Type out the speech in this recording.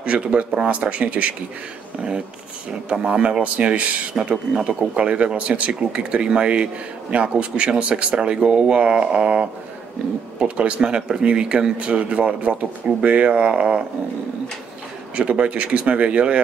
Že to bude pro nás strašně těžký. Tam máme vlastně, když jsme na to koukali, tak vlastně tři kluky, kteří mají nějakou zkušenost s extraligou a potkali jsme hned první víkend dva top kluby a že to bude těžký, jsme věděli.